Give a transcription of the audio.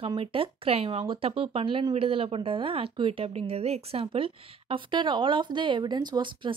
commit a crime. அவங்க தப்பு பண்ணலன்னு விடுதலை பண்ணுறது தான் அக்விட் அப்படிங்கிறது. Example, after all of the evidence was